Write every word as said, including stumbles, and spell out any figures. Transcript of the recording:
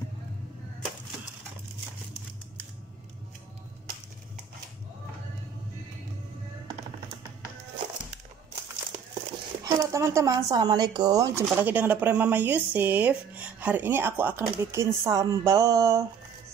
Halo teman-teman, assalamualaikum. Jumpa lagi dengan Dapur Mama Yusuf. Hari ini aku akan bikin sambal.